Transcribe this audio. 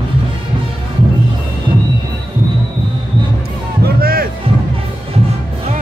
Lourdes.